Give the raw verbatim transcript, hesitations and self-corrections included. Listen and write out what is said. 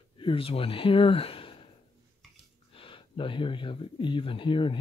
Here's one here. Now here you have even here and